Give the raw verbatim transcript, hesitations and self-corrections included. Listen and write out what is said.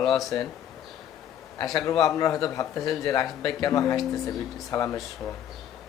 ভালো আছেন। আশা করবো আপনারা হয়তো ভাবতেছেন যে রাশিদ ভাই কেন হাসতেছে সালামের সময়।